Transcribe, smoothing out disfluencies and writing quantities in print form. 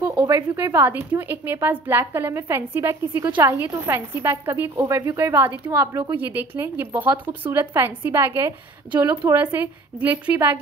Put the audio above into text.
Overview करवा देती हूँ। एक मेरे पास ब्लैक कलर में फैंसी बैग किसी को चाहिए तो फैंसी बैग का भी एक ओवरव्यू करवा देती हूँ आप लोगों को। ये देख लें, ये बहुत खूबसूरत फैंसी बैग है। जो लोग थोड़ा से ग्लिटरी बैग।